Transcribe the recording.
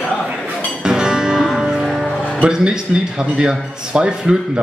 Bei diesem nächsten Lied haben wir zwei Flöten.